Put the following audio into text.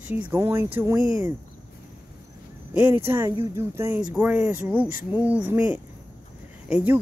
She's going to win. Anytime you do things grassroots movement and you